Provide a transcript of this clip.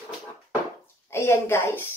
Ayan guys.